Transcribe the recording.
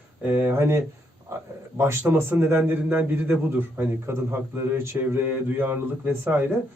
Hani başlamasının nedenlerinden biri de budur. Hani kadın hakları, çevreye duyarlılık vesaire.